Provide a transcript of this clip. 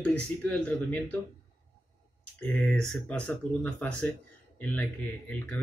Principio del tratamiento se pasa por una fase en la que el cabello